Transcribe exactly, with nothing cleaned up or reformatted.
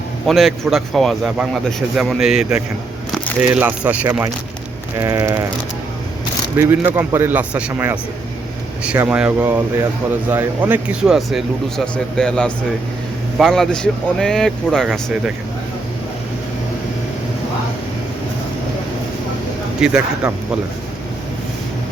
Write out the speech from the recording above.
অনেক প্রোডাক্ট পাওয়া যায় বাংলাদেশে। যেমন এই দেখেন, এই লাচ্ছা সেমাই, বিভিন্ন কোম্পানির লাচ্ছা সেমাই আছে, সেমাই অগল, এরপরে যায় অনেক কিছু আছে, লুডুস আছে, তেল আছে, বাংলাদেশে অনেক প্রোডাক্ট আছে। দেখেন কি দেখাতাম বলেন।